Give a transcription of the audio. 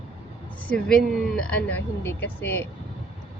Si Vin, ano, hindi kasi.